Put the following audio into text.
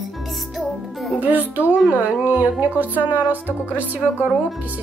Бездомная. Бездомная? Нет, мне кажется, она раз в такой красивой коробке.